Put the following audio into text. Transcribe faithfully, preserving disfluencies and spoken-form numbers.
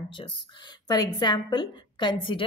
Branches. For example, consider.